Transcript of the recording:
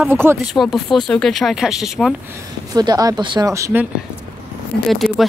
I've caught this one before, so we're going to try and catch this one for the iBus announcement. I'm going to do